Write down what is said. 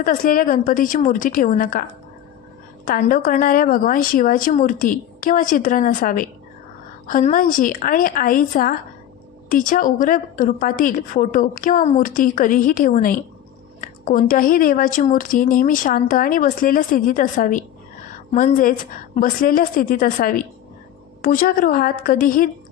असलेल्या गणपतीची मूर्ती ठेवू नका. तांडव करणाऱ्या भगवान शिवाची मूर्ती किंवा चित्र नसावे. हनुमानजी आणि आईचा तिच्या उग्र रूपातील फोटो किंवा मूर्ती कधीही ठेवू नये. कोणत्याही देवाची मूर्ती नेहमी शांत आणि बसलेल्या स्थितीत असावी, म्हणजेच बसलेल्या स्थितीत असावी. पूजागृहात कधीही.